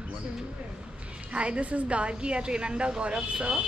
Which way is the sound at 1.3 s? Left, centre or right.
Right.